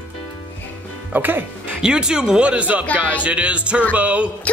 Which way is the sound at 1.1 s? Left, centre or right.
Right.